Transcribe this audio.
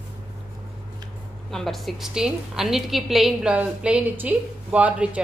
Number 16. అన్నిటికీ plain ఇచ్చి border ఇచ్చాడు.